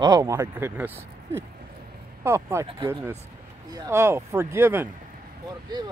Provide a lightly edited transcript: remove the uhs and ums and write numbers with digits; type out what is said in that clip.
Oh my goodness. Oh my goodness. Yeah. Oh, forgiven. Forgiven.